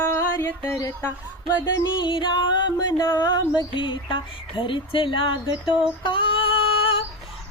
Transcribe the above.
कार्य करता, वदनी राम नाम घेता, खर्च लागतो का?